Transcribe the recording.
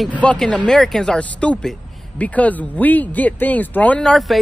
Fucking Americans are stupid because we get things thrown in our face.